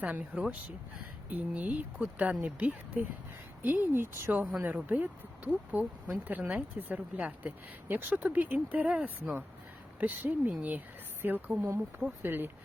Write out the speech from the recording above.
Самі гроші і нікуди не бігти, і нічого не робити, тупо в інтернеті заробляти. Якщо тобі інтересно, пиши мені, ссылка в моєму профілі.